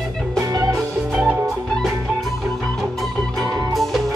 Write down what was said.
(no speech)